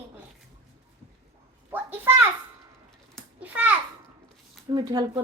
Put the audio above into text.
ইফাস ইফাস, তুমি একটু হেল্প করো।